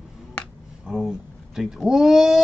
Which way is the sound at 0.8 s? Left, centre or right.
Centre.